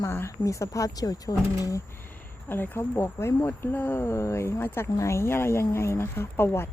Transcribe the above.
มา มีสภาพเฉียวชนมี อะไรเขาบอกไว้หมดเลย มาจากไหนอะไรยังไงนะคะ ประวัติ